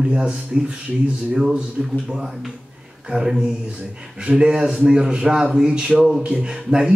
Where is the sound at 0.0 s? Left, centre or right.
Centre.